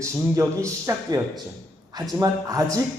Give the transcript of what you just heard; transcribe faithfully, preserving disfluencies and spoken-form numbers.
진격이 시작되었죠. 하지만 아직